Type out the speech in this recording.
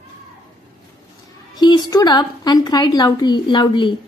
He stood up and cried loudly.